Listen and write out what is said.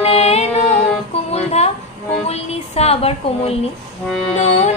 নৈনো, কোমল ধা, কোমল নি সা, আবার কোমল নি। দো।